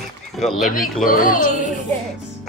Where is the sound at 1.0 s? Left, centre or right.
Left.